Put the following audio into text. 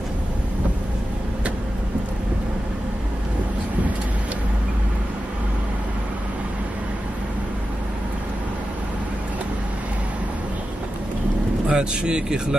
هادشي كيخلع.